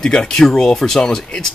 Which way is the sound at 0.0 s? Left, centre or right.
Centre.